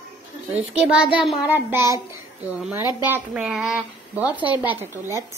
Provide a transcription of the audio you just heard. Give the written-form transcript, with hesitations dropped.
तो इसके बाद है हमारा बैट। तो हमारे बैट में है बहुत सारे बैट है, तो लेट्स।